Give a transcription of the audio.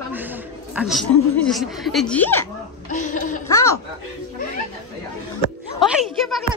Ang ji. Hao. Oi, ke pagla.